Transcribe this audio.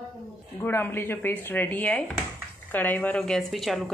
गुड़ आमली जो paste ready आहे। कढ़ाई वारो गैस भी चालू।